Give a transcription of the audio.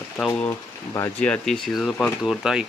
आतां भाजी आहा ती शिजोवपाक दवरता.